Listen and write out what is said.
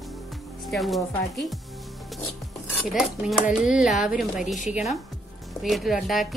Stove ഓഫാക്കി. ഇത് നിങ്ങളെല്ലാവരും പരീക്ഷിക്കണം. വീട്ടിലുണ്ടാക്കി.